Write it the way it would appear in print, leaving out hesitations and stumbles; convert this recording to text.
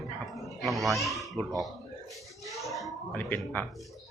ครับร่องรอยหลุดออก อันนี้เป็นพระ